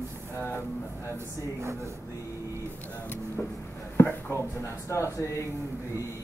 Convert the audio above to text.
And seeing that the prepcoms are now starting, the